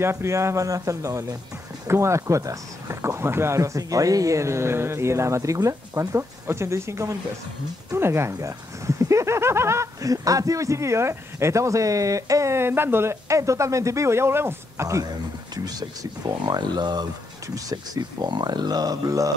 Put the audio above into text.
Privadas van hasta el doble. Cómodas cuotas. Claro, así que. Oye, ¿y la matrícula? ¿Cuánto? 85.000 pesos. Una ganga. Así voy, chiquillos, ¿eh? Estamos dándole en totalmente en vivo. Ya volvemos aquí. I'm too sexy for my love, too sexy for my love, love.